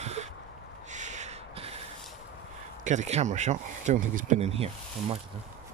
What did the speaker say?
Get a camera shot. Don't think it's been in here. I might have done.